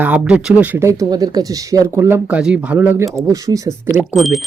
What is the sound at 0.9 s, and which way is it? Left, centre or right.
Speech, right.